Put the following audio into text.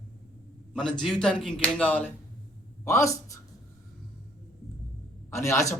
మన జీవితానికి ఇంకేం కావాలి? మస్త్ అని ఆశ.